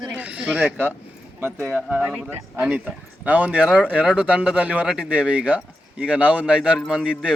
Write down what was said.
ಸುರೇಖ ಮತ್ತೆ ಅನಿತಾ. ನಾವೊಂದು ಎರಡು ತಂಡದಲ್ಲಿ ಹೊರಟಿದ್ದೇವೆ. ಈಗ ನಾವೊಂದು ಐದಾರು ಮಂದಿ ಇದ್ದೇವೆ.